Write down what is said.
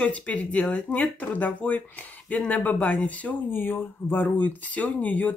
Что теперь делать? Нет трудовой. Бедная бабаня, все у нее ворует, все у нее.